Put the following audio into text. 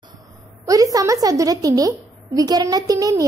ഒരു സമചതുരത്തിന്റെ വികരണത്തിന്റെ